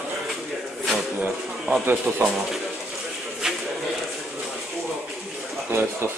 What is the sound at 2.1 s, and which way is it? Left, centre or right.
Speech, right.